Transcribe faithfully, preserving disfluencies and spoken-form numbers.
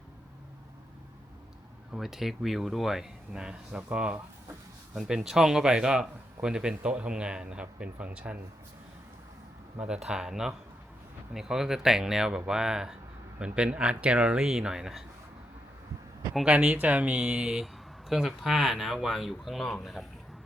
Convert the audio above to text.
เอาไว้ take view ด้วยนะ แล้วก็ มันเป็นช่องเข้าไปก็ควรจะเป็นโต๊ะทำงานนะครับ เป็นฟังก์ชัน มาตรฐานเนาะ อันนี้เขาก็จะแต่งแนวแบบว่าเหมือนเป็น art gallery หน่อยนะ โครงการนี้จะมีเครื่องซักผ้านะวางอยู่ข้างนอกนะครับ